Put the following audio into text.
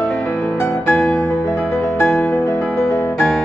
(no speech)